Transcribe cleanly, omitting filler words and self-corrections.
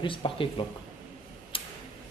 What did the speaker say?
Plus par Keycloak.